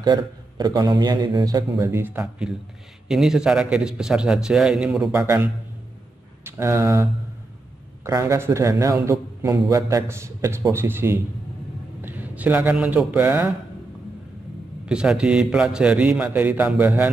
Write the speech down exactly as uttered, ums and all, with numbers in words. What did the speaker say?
Agar perekonomian Indonesia kembali stabil. Ini secara garis besar saja, ini merupakan eh, kerangka sederhana untuk membuat teks eksposisi. Silakan mencoba, bisa dipelajari materi tambahan.